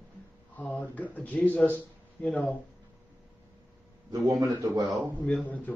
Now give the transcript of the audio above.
Jesus, you know. The woman at the well.